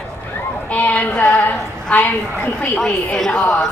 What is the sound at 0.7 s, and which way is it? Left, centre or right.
Speech, left.